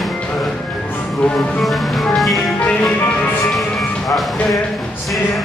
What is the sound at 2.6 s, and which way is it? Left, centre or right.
Music, left.